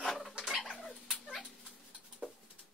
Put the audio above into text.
(no speech)